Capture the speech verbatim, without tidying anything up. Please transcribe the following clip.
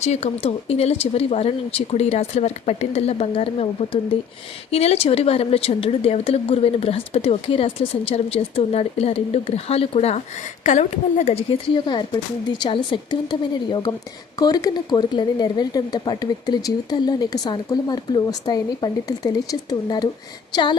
యోగంతో ఈ నెల చివరి వారం నుంచి కూడా ఈ రాశుల వారికి పట్టిందల్లా బంగారమే అవబోతుంది. ఈ నెల చివరి వారంలో చంద్రుడు, దేవతలకు గురువైన బృహస్పతి ఒకే రాశిలో సంచారం చేస్తూ ఉన్నాడు. ఇలా రెండు గ్రహాలు కూడా కలవటం వల్ల గజకేసరి యోగం ఏర్పడుతుంది. ఇది చాలా శక్తివంతమైన యోగం. కోరుకున్న కోరికలని నెరవేరడంతో పాటు వ్యక్తుల జీవితాల్లో అనేక సానుకూల మార్పులు వస్తాయని పండితులు తెలియజేస్తూ ఉన్నారు. చాలా.